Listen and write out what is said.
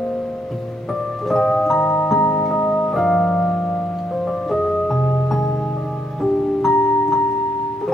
(no speech)